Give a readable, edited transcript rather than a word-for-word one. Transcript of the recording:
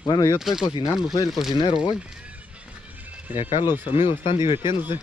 Bueno, yo estoy cocinando, soy el cocinero hoy. Y acá los amigos están divirtiéndose.